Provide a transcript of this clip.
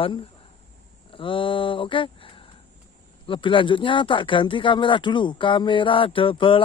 Oke. Lebih lanjutnya tak ganti kamera dulu, kamera.